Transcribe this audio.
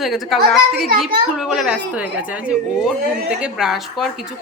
হয়ে গেছে, কাল রাত থেকে গিফট খুলবে বলে ব্যস্ত হয়ে গেছে। আমি বলছি, ওর ঘুম থেকে ব্রাশ কর কিছু।